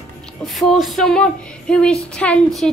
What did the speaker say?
For someone who is 10 to